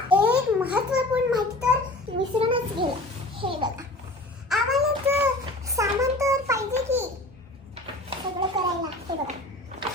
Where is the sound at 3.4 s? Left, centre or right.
Centre.